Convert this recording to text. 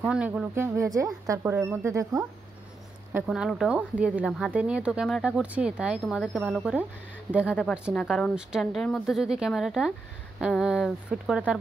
এখন এগুলোকে ভেজে তারপরে এর মধ্যে দেখো এখন আলুটাও দিয়ে দিলাম। হাতে নিয়ে তো ক্যামেরাটা করছি, তাই তোমাদেরকে ভালো করে দেখাতে পারছি না, কারণ স্ট্যান্ডের মধ্যে যদি ক্যামেরাটা ফিট করে তার।